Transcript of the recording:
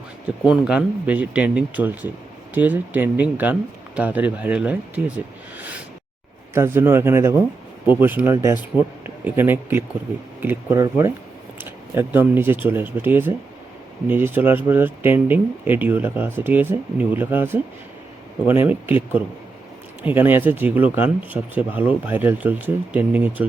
যে কোন গান বেশি ট্রেন্ডিং চলছে, ঠিক আছে? ট্রেন্ডিং গান তাড়াতাড়ি ভাইরাল হয়, ঠিক আছে? তার জন্য এখানে দেখো প্রফেশনাল ড্যাশবোর্ড, এখানে ক্লিক করবে। ক্লিক করার পরে একদম নিচে চলে আসবে, ঠিক আছে? নিচে চলে আসবে, ট্রেন্ডিং অডিও লেখা আছে, ঠিক আছে? নিউ লেখা আছে, ওখানে আমি ক্লিক করব। এখানে আছে যেগুলো গান সবচেয়ে ভালো ভাইরাল চলছে, ট্রেন্ডিংয়ে চলছে।